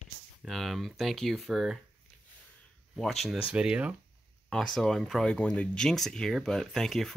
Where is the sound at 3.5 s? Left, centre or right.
Centre.